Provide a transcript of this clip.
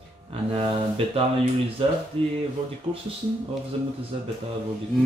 En betalen jullie zelf voor die cursussen of ze moeten zelf betalen voor die cursussen?